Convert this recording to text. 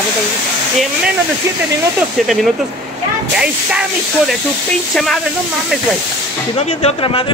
Y en menos de 7 minutos, 7 minutos, ahí está, mijo de su pinche madre, no mames, güey. Si no vienes de otra madre.